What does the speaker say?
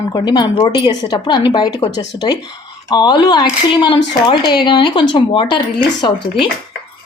అనుకోండి, మనం రోటీ చేసేటప్పుడు అన్నీ బయటకు వచ్చేస్తుంటాయి. ఆలు యాక్చువల్లీ మనం సాల్ట్ వేయగానే కొంచెం వాటర్ రిలీజ్ అవుతుంది.